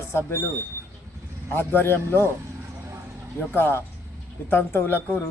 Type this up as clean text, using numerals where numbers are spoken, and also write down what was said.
సభ్యులు ఆధ్వర్యంలో ఈ యొక్క వితంతువులకు,